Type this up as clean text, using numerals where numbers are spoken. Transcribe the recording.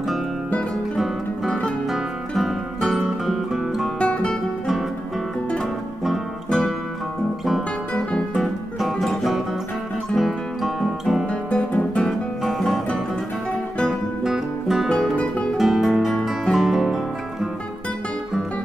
(no speech)